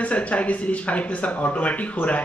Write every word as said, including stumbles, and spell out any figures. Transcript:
से अच्छा है कि सीरीज फाइव में सब ऑटोमेटिक हो रहा है।